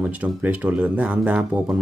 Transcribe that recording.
வச்சுட்டோம் ப்ளே ஸ்டோர்லேருந்து. அந்த app open.